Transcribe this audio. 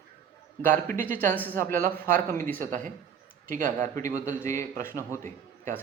गारपिटीचे chances आपल्याला फार कमी दिसत आहे. ठीक आहे. गारपिटीबद्दल जे प्रश्न होते त्या.